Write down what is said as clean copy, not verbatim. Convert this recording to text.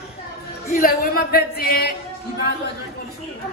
He's like, where my Pepsi at? You might as well drink on the floor.